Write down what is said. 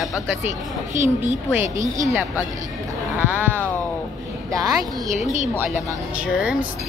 Kasi hindi pwedeng ilapag ikaw. Dahil hindi mo alam ang germs.